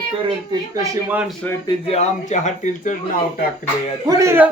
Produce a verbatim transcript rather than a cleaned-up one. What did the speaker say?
करेल ते कशी माणसं ते जे आमच्या हॉटेलच नाव टाकले. कोणी रे?